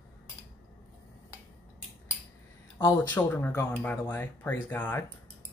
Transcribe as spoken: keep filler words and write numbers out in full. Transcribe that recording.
All the children are gone, by the way. Praise God.